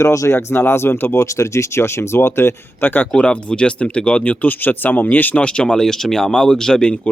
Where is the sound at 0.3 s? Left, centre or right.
Left.